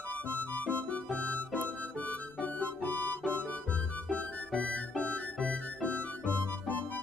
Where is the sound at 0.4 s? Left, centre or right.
Left.